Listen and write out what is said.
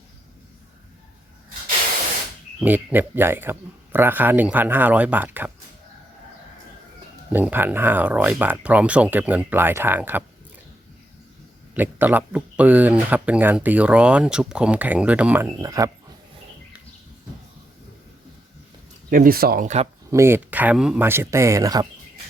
มีดเหน็บใหญ่ครับ ราคา 1,500 บาทครับ 1,500 บาท พร้อมส่งเก็บเงินปลายทางครับ เหล็กตลับลูกปืนนะครับ เป็นงานตีร้อนชุบคมแข็งด้วยน้ำมันนะครับ เล่มที่ 2 ครับ มีดแคมป์มาเชเต้นะครับ